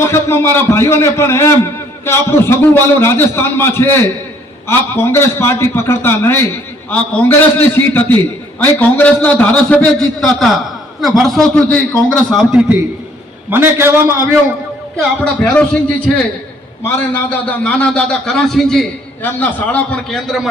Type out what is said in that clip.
વખતમાં મારા ભાઈઓને પણ એમ કે આપણું સગું વાલું રાજસ્થાનમાં છે, આપ કોંગ્રેસ પાર્ટી પકડતા નહીં. આ કોંગ્રેસની સીટ હતી, અહીં કોંગ્રેસના ધારાસભ્ય જીતતા હતા અને વર્ષો સુધી કોંગ્રેસ આવતી હતી. મને કહેવામાં આવ્યું કે આપણા ભૈરવસિંહજી છે, મારે નાના દાદા કરણસિંહજી, એમના શાળા પણ કેન્દ્રમાં.